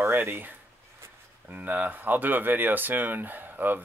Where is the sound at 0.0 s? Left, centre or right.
Right.